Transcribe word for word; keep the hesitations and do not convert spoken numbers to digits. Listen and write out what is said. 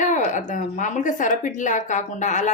మామూలుగా సరపిండిలా కాకుండా అలా.